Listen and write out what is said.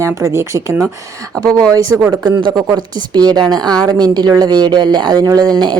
ഞാൻ പ്രതീക്ഷിക്കുന്നു. അപ്പോൾ വോയിസ് കൊടുക്കുന്നതൊക്കെ കുറച്ച് സ്പീഡാണ്. 6 മിനിറ്റിലുള്ള വീഡിയോ അല്ലേ, അതിനുള്ളിൽ തന്നെ.